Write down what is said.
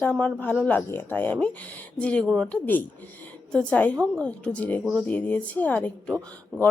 আমার ভালো লাগে, তাই আমি জিরে গুঁড়োটা দিই। তো যাই হোক, একটু জিরে গুঁড়ো দিয়ে দিয়েছি আর একটু।